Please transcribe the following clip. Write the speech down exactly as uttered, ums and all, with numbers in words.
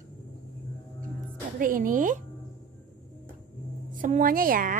Seperti ini. Semuanya ya.